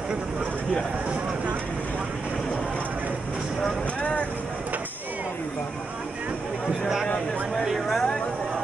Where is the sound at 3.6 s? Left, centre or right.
Centre.